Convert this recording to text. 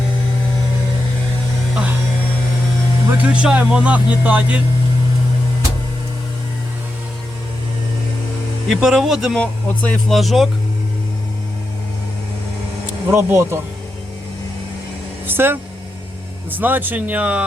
Виключаємо нагнітатель. І переводимо оцей флажок в роботу. Все. Значення.